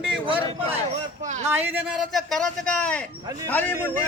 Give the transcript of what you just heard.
वर पाय. नाही देणाराचं करायचं काय? खाली मुंडी.